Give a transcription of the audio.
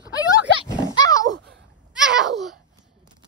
Are you okay? Ow! Ow!